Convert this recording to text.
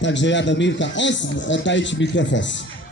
Także ja do Mirka Os oddaję Ci mikrofon.